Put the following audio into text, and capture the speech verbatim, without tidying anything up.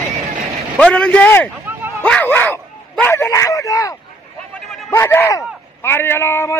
Bâdâ lagi. Wow, wow. Bâdâ lawan dah. Bâdâ. Hari alamat.